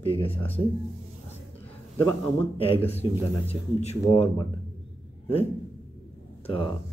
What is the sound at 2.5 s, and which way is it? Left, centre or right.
Speech, left.